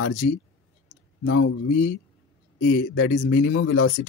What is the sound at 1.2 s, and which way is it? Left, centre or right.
Speech, left.